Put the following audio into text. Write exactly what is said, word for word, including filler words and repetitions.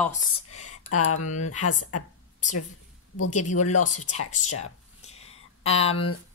Um, has a sort of, will give you a lot of texture. Um,